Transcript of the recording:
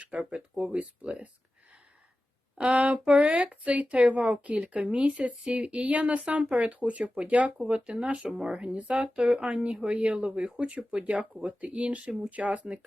Шкарпетковий сплеск. Проект цей тривав кілька місяців, і я насамперед хочу подякувати нашому організатору Анні Горєловій, хочу подякувати іншим учасникам.